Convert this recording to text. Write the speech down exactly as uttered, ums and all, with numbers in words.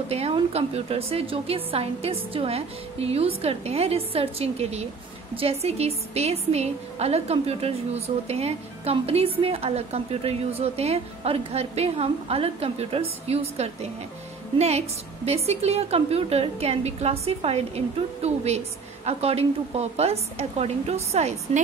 होते हैं उन कंप्यूटर से जो कि साइंटिस्ट जो हैं यूज़ करते हैं रिसर्चिंग के लिए। जैसे कि स्पेस में अलग कंप्यूटर यूज़ होते हैं, कंपनीज में अलग कंप्यूटर यूज़ होते हैं और घर पे हम अलग कंप्यूटर्स यूज़ करते हैं। Next, basically a computer can be classified into two ways, according to purpose, according to size.